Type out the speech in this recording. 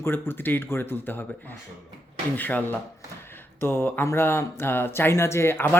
করে প্রতিটা ইট গড়ে তুলতে হবে ইনশাআল্লাহ। তো আমরা চাই না যে আবার।